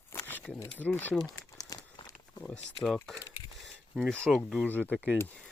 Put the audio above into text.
Трішки незручно. Ось так. Мішок дуже такий.